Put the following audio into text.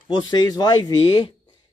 Vocês vão ver.